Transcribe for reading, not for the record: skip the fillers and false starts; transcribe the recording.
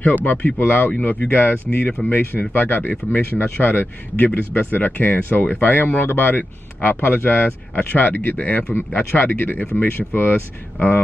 Help my people out. You know, if you guys need information, and if I got the information, I try to give it as best that I can. So if I am wrong about it, I apologize. I tried to get the information for us.